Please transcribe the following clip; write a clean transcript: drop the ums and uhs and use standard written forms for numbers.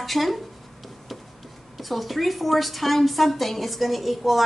So 3/4 times something is going to equal